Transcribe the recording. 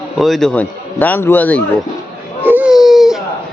ওই দেখইন, ধান রুয়া যাইবো।